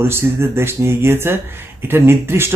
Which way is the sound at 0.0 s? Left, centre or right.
Right.